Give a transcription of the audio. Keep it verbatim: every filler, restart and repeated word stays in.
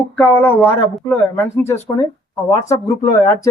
Book కావాలో వారు ఆ బుక్ లో మెన్షన్ చేసుకొని ఆ వాట్సాప్ గ్రూప్ లో యాడ్.